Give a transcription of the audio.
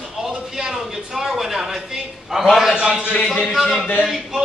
All the piano and guitar went out. I think Probably she changed anything then?